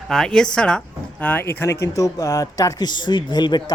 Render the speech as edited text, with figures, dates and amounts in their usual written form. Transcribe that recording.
এছাড়া এখানে কিন্তু Turkish sweet velvet.